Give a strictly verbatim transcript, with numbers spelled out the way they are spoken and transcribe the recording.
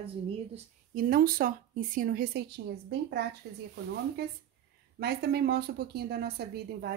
Unidos e não só ensino receitinhas bem práticas e econômicas, mas também mostro um pouquinho da nossa vida em vários